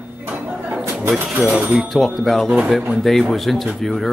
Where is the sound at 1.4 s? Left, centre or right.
Centre.